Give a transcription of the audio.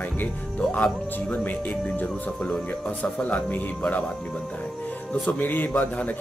आएंगे तो आप जीवन में एक दिन जरूर सफल होंगे और सफल आदमी ही बड़ा आदमी बनता है। दोस्तों, मेरी एक बात ध्यान रखिए।